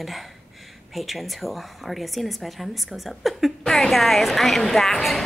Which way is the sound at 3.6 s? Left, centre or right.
Centre.